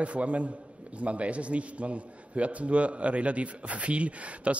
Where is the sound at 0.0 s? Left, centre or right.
Right.